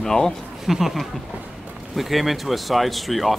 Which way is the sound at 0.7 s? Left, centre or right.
Centre.